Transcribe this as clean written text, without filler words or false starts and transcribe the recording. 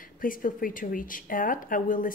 Please feel free to reach out. I will list